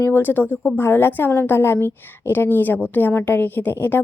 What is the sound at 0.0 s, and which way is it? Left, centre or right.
A woman's voice, left.